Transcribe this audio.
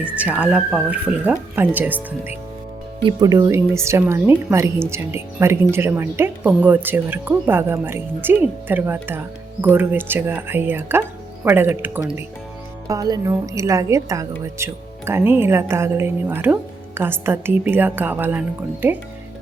చాలా పవర్ఫుల్గా పనిచేస్తుంది. ఇప్పుడు ఈ మిశ్రమాన్ని మరిగించండి. మరిగించడం అంటే పొంగు వచ్చే వరకు బాగా మరిగించి తర్వాత గోరువెచ్చగా అయ్యాక వడగట్టుకోండి. పాలను ఇలాగే తాగవచ్చు, కానీ ఇలా తాగలేని వారు కాస్త తీపిగా కావాలనుకుంటే